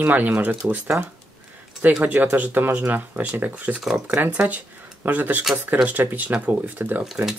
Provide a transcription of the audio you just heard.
Minimalnie może tłusta. Tutaj chodzi o to, że to można właśnie tak wszystko obkręcać. Można też kostkę rozszczepić na pół i wtedy obkręcać.